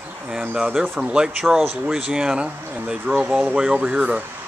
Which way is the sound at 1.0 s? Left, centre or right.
Centre.